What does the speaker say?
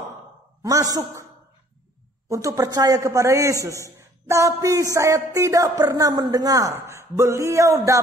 masuk untuk percaya kepada Yesus. Tapi saya tidak pernah mendengar beliau.